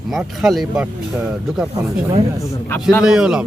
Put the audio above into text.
মাঠ খালি, বাট ঢুকার পারমিশন। চিল্লাইও লাভ।